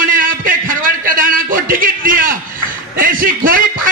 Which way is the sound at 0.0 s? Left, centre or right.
Right.